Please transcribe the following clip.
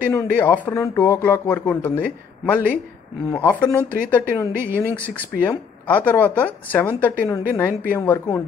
నుండి afternoon 2 o'clock వరకు ఉంటుంది. మళ్ళీ ఆఫ్టర్నూన్ 3:30 నుండి ఈవినింగ్ 6 PM, ఆ తర్వాత 7:30 నుండి 9 PM వరకు ఉంటుంది.